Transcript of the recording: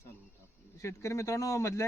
चालू होतं आपलं. शेतकरी मित्रांनो, मधल्या.